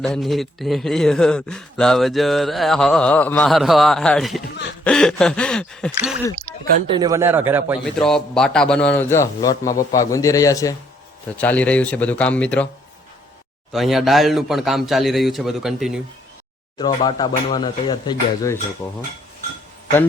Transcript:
ની ટેણીઓ લાવજો રે હો મારો આડી. કન્ટિન્યુ બનાવ્યો ઘરે પહોંચી. મિત્રો, બાટા બનવાનું જો લોટમાં બપ્પા ગુંદી રહ્યા છે, તો ચાલી રહ્યું છે બધું કામ મિત્રો. તો અહીંયા દાળનું પણ કામ ચાલી રહ્યું છે બધું કન્ટિન્યુ. મિત્રો, બાટા બનવાના તૈયાર થઈ ગયા, જોઈ શકો હો.